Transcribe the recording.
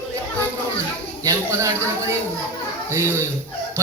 Yang pada.